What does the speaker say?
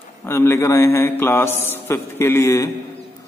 आज हम लेकर आए हैं क्लास फिफ्थ के लिए।